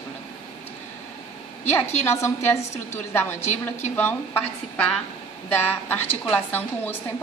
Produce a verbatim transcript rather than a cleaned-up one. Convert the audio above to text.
E aqui nós vamos ter as estruturas da mandíbula que vão participar da articulação com o osso temporal.